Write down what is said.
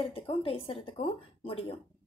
பேசுகிறதுக்கும் முடியும்.